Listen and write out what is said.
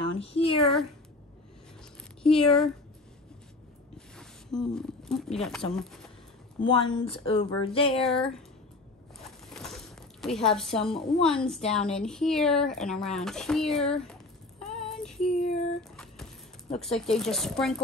Down here, here. We got some ones over there. We have some ones down in here and around here and here. Looks like they just sprinkled.